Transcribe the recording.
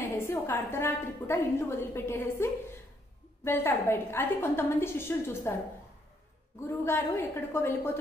ఒక అర్ధరాత్రి పూట ఇల్లు వదిలిపెట్టేసి వెళ్తాడు బయటికి. అది కొంతమంది శిష్యులు చూస్తారు, గురువు గారు ఎక్కడికో వెళ్ళిపోతున్నారు.